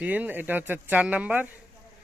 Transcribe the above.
3, এটা হচ্ছে 4 নাম্বার।